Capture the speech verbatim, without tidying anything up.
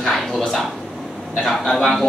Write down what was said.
ข่ายโทรศัพท์ นะครับการวางโครง